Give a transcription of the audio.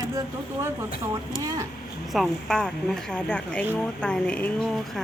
เลือดตัวสดๆเนี่ย สองปากนะคะ ดักไอ้โง่ตายในไอ้โง่ค่ะ